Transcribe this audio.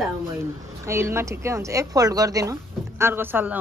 हिलमा ठिकै हुन्छ। एक फोल्ड गरिदिनु, अर्को सल्लाह।